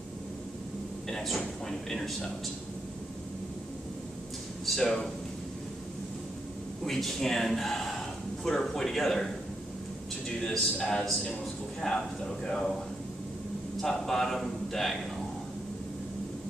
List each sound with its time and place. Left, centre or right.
1.1 s a sound: centre
1.7 s a man's voice: centre
4.6 s a man's voice: centre
6.8 s a man's voice: centre
10.8 s a man's voice: centre
13.7 s a man's voice: centre